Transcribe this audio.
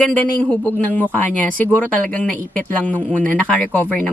Ganda na yung hubog ng mukha niya. Siguro talagang naipit lang nung una. Naka-recover naman.